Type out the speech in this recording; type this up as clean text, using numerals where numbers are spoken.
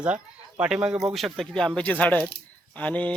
पाठीमागे बघू शकता किती आंब्याची झाडं आहेत आणि.